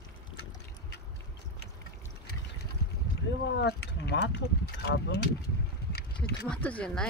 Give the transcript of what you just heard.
これはトマト多分。それトマトじゃない。